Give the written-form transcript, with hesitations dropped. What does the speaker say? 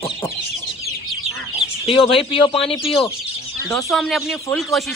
पियो भाई पियो, पानी पियो। दोस्तों हमने अपनी फुल कोशिश।